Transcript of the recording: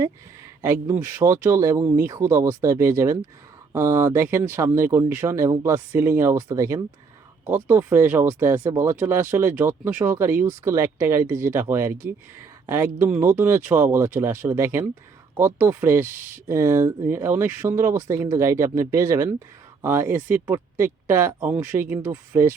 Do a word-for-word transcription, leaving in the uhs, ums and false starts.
একদম সচল এবং নিখুঁত অবস্থায় পেয়ে যাবেন। দেখেন সামনের কন্ডিশন এবং প্লাস সিলিংয়ের অবস্থা দেখেন কত ফ্রেশ অবস্থায় আছে। বলা চলে আসলে যত্ন সহকারে ইউজ করলে একটা গাড়িতে যেটা হয় আর কি, একদম নতুনের ছোঁয়া বলা চলে। আসলে দেখেন কত ফ্রেশ, অনেক সুন্দর অবস্থায় কিন্তু গাড়িটি আপনি পেয়ে যাবেন। এসির প্রত্যেকটা অংশই কিন্তু ফ্রেশ।